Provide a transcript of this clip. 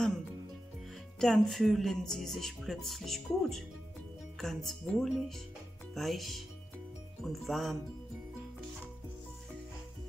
Dann fühlen sie sich plötzlich gut, ganz wohlig, weich und warm.